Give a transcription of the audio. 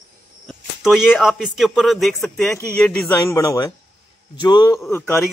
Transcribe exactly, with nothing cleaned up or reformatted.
तो ये आप इसके ऊपर देख सकते हैं कि ये डिजाइन बना हुआ है जो कारीगर।